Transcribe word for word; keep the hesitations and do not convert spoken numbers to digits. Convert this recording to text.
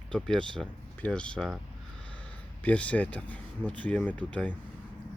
To pierwsze, pierwsza, pierwszy etap. Mocujemy tutaj.